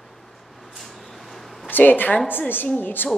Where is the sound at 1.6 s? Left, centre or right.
Left.